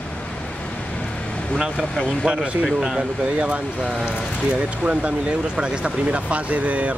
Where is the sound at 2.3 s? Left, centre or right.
Right.